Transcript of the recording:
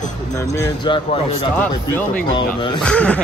Man, me and Jack right here got to play Beat the Pro, man.